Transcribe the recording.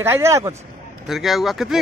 दिखाई दे रहा है कुछ? फिर क्या हुआ? कितनी?